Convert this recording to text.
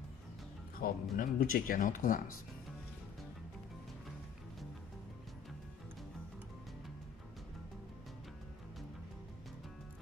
Xo'p, buni bu chekkadan o'tkazamiz.